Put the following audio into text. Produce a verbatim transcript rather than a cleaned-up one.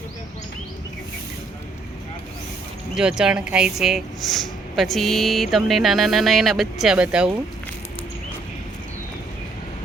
જો ચણ ખાય છે. પછી તમને નાના નાના એના બચ્ચા બતાવું.